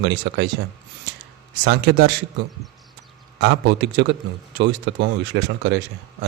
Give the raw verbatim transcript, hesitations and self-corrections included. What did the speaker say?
ગણી શકાય છે. સાંખ્ય દાર્શનિક આ ભૌતિક જગતનું ચોવીસ તત્વોમાં વિશ્લેષણ કરે છે.